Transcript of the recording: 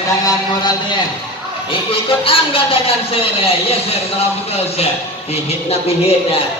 Tangan moralnya. Ikut angkat tangan sir. Yes sir, kalau betul. Pihit na pihit.